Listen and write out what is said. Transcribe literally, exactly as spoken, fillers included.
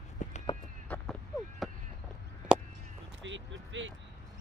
Good feet, good feet.